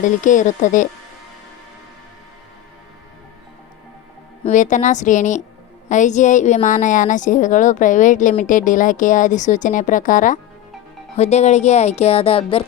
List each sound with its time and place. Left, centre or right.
0.0 s a woman's voice: left
4.4 s a woman's voice: left